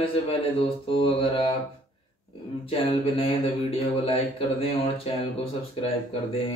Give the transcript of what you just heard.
से पहले दोस्तों, अगर आप चैनल पे नए हैं तो वीडियो को लाइक कर दें और चैनल को सब्सक्राइब कर दें।